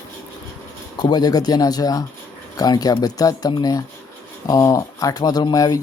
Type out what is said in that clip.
ખૂબ જ અગત્યના છે આ, કારણ કે આ બધા જ તમને આઠમા ધોરણમાં આવી.